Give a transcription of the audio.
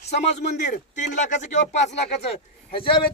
समाज मंदिर 3 लाखाचं किंवा 5 लाखाचं, ह्याच्या.